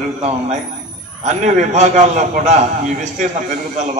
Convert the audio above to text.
పెరుగుతూ ఉన్నాయి. అన్ని విభాగాల్లో కూడా ఈ విస్తీర్ణ పెరుగుదల.